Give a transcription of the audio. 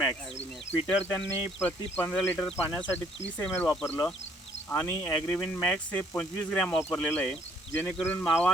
Max Peter त्यांनी प्रति 15 litre पाण्यासाठी 30 ml वापरलं आणि ॲग्रीविन मॅक्स हे 25 ग्रॅम वापरलेलं आहे, जेणेकरून मावा.